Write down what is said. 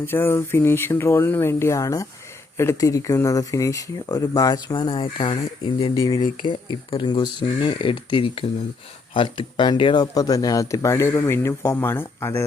വെച്ചാൽ ഫിനിഷിംഗ് റോളിന് വേണ്ടിയാണ് എടുത്തിരിക്കുന്നത്. ഫിനിഷിങ് ഒരു ബാറ്റ്സ്മാനായിട്ടാണ് ഇന്ത്യൻ ടീമിലേക്ക് ഇപ്പോൾ റിങ്കു സിംഗിനെ എടുത്തിരിക്കുന്നത്. ഹാർദിക് പാണ്ഡ്യയുടെ ഒപ്പം തന്നെ ഹാർദിക് പാണ്ഡ്യ ഇപ്പോൾ മിന്നും ഫോമാണ്.